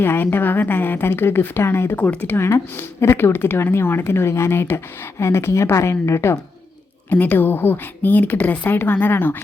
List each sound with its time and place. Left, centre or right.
0.0 s speech: left
2.0 s a woman's voice: left
7.1 s speech: left